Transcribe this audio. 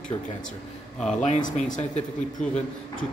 Cure cancer. Lion's mane scientifically proven to